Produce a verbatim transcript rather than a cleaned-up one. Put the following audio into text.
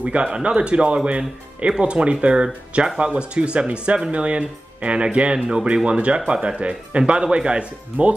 We got another two dollar win, April twenty-third. Jackpot was two seventy-seven million. And again, nobody won the jackpot that day. And by the way, guys, multi